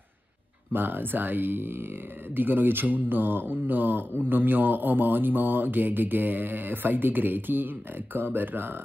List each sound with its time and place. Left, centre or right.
0.7 s speech: right